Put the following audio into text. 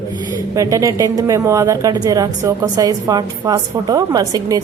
వెంటనే 10th memo, Aadhaar card xerox, ఒక size pass photo, మరి సిగ్నేచర్.